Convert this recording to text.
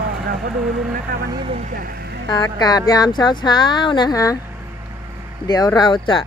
เราก็ดูลุงนะคะ วันนี้ลุงจะ อากาศยามเช้าๆนะคะ เดี๋ยวเราจะ